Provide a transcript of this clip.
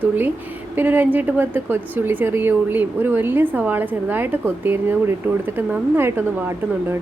വെളുത്തുള്ളി, പിന്നെ ഒരു 5-8 10 കൊച്ചുള്ളി, ചെറിയ ഉള്ളിയും ഒരു വലിയ സവാള ചെറുതായിട്ട് കൊത്തിയരിഞ്ഞതും കൂടി ഇട്ട് കൊടുത്തിട്ട് നന്നായിട്ടൊന്ന് വാട്ടുന്നുണ്ട്.